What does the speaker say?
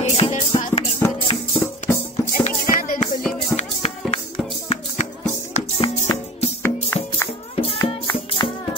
एक इधर पास करते जाओ, ऐसे गिरा दे झोली में।